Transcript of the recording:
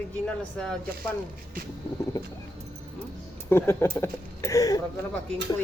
Original sa Japan. Murag ka na ba, Kingkoy?